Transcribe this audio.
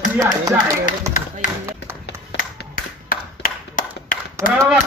दिया जाएगा।